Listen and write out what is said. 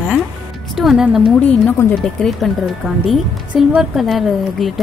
Next வந்து அந்த மூடி இன்னும் கொஞ்சம் டெக்கரேட் பண்ணுறதுக்காண்டி silver colour glitter.